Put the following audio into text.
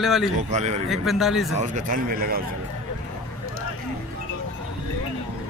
वाली वो काले वाली 1.45 है। उसका थन में लगा उसका।